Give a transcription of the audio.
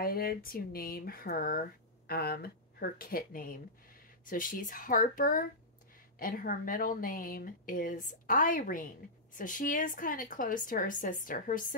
Decided to name her her kit name. So she's Harper, and her middle name is Irene. So she is kind of close to her sister.